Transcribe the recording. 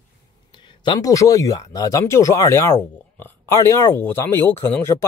咱不说远的，咱们就说2025啊，2025咱们有可能是。